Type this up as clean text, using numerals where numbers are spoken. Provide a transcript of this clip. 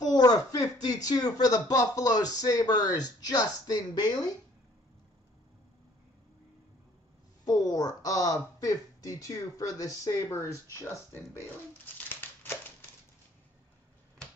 4 of 52 for the Buffalo Sabres, Justin Bailey. 4 of 52 for the Sabres, Justin Bailey.